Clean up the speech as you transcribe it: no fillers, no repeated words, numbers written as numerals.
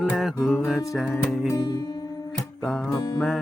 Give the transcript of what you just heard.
และหัวใจ ตอบมา